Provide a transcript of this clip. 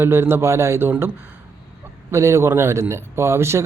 വരുന്ന പാലായതുകൊണ്ടും വിലയിൽ കുറഞ്ഞാണ് വരുന്നത്. അപ്പോൾ.